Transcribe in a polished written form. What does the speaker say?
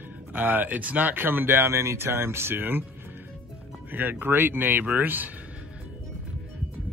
It's not coming down anytime soon. I got great neighbors.